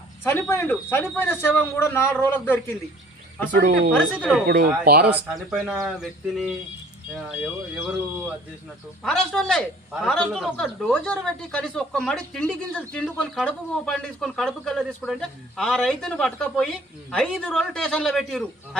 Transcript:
చనిపోయిండు. చనిపోయిన శవం కూడా 4 రోజులకు దొరికింది. ఇప్పుడు చనిపోయిన వ్యక్తిని ఎవరు అది చేసినట్టు? ఫారెస్ట్ వాళ్ళే. ఫారెస్ట్ ఒక డోజర్ పెట్టి కనీసం ఒక్క మడి తిండి గింజలు తిండుకొని కడుపు పండించుకొని కడుపు కల్లా తీసుకుంటే ఆ రైతును పట్టుకపోయి 5 రోజులు స్టేషన్ లో పెట్టిరు.